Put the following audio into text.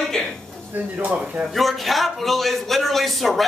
Lincoln. Then you don't have a capital. Your capital is literally surrounded.